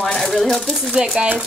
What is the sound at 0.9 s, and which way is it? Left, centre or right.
Speech, centre.